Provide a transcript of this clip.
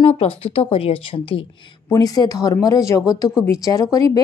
ପ୍ରସ୍ତୁତ କରିଅଛନ୍ତି। ପୁଣି ସେ ଧର୍ମରେ ଜଗତକୁ ବିଚାର କରିବେ।